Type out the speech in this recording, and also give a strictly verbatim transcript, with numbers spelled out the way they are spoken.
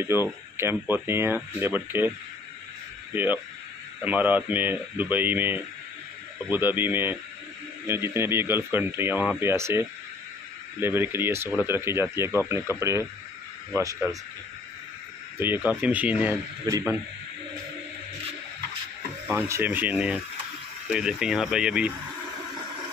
जो कैंप होते हैं लेबर के, ये अमारात में, दुबई में, अबू धाबी में, जितने भी गल्फ़ कंट्री हैं वहाँ पे ऐसे लेबर के लिए सहूलत रखी जाती है कि वो अपने कपड़े वॉश कर सकें। तो ये काफ़ी मशीनें हैं, तकरीबन पाँच छः मशीनें हैं। तो ये देखें यहाँ पर ये भी।